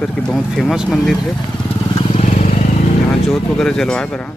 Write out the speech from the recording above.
के बहुत फेमस मंदिर है। यहाँ जोत वगैरह जलवाए बर।